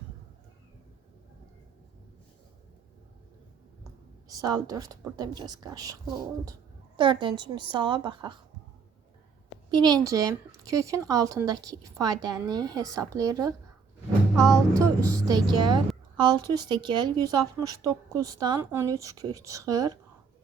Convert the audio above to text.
Misal 4. Burada biraz qarışıqlıq oldu. Dördüncü misala baxaq. Birinci, kökün altındakı ifadəni hesablayırıq. 6 üstəgəl 6 üstəgəl 169-dan 13 kök çıxır.